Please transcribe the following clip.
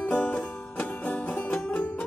(no speech)